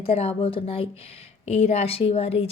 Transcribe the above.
రాబోతున్నాయి. ఈ రాశి వారి.